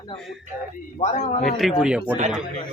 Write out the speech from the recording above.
வெற்றி குறியை போட்டுக்கலாம்.